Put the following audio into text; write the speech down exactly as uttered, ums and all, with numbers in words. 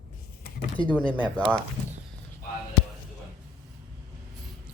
ที่ดูใน map แล้วอะ ปลาอะไรวะดูก่อน